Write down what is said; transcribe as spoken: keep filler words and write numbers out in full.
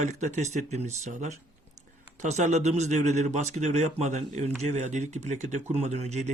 Kolaylıkla test etmemizi sağlar. Tasarladığımız devreleri baskı devre yapmadan önce veya delikli plakete kurmadan önce.